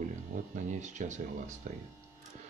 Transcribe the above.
Вот на ней сейчас игла стоит.